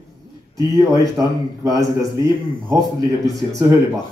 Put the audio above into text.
die euch dann quasi das Leben hoffentlich ein bisschen zur Hölle machen.